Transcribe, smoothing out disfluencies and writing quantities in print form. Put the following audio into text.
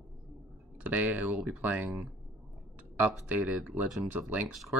Today I will be playing updated Legends of Lynx